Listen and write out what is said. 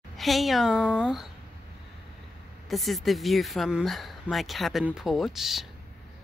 Hey y'all. This is the view from my cabin porch.